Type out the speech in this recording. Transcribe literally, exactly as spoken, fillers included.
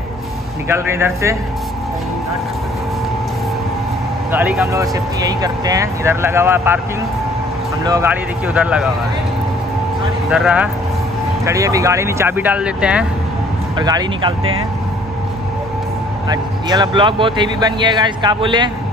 निकल रहे इधर से। गाड़ी का हम लोग सेफ्टी यही करते हैं। इधर लगा हुआ है पार्किंग, हम लोग गाड़ी देखिए उधर लगा हुआ है, उधर रहा। चलिए अभी गाड़ी में चाबी डाल देते हैं और गाड़ी निकालते हैं। आज ये वाला ब्लॉग बहुत हेवी बन गया है गाइस, क्या बोले।